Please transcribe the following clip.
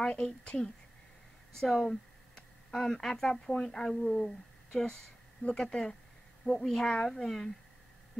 18th. So at that point I will just look at what we have and